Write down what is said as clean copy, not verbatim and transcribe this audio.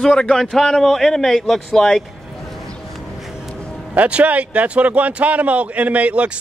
This is what a Guantanamo inmate looks like. That's right, that's what a Guantanamo inmate looks